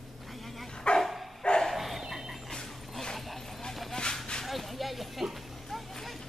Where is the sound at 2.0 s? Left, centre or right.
Centre.